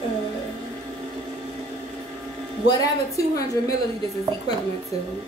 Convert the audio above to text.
Whatever 200 milliliters is equivalent to.